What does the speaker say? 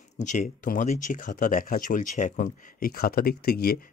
যে তোমাদের যে খাতা দেখা চলছে এখন, এই খাতা দেখতে গিয়ে।